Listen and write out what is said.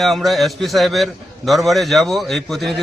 আমরা এসপি সাহেবের দরবারে যাব এই প্রতিনিধি।